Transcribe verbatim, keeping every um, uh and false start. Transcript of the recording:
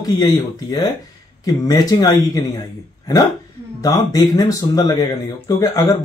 की यही होती है कि मैचिंग आएगी कि नहीं आएगी, है ना, दांत देखने में सुंदर लगेगा नहीं, क्योंकि अगर।